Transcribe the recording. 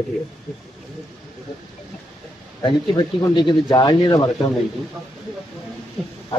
തനിക്ക് പറ്റിക്കൊണ്ടിരിക്കുന്ന ജാള്യത മറക്കാൻ വേണ്ടി.